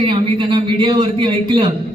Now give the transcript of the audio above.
आम्ही त्यांना मीडियावरती ऐकलं.